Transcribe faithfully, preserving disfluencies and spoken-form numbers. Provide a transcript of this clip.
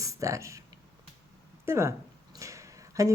İster. Değil mi? Hani.